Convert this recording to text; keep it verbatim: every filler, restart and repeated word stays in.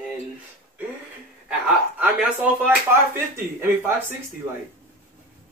And I, I mean, I sold for like five fifty. I mean, five sixty. Like.